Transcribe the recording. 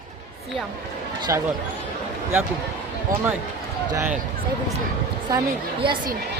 Siam. Sagar. Yakub. Anay. Zahed. Saiful Islam. Sami. Yasin.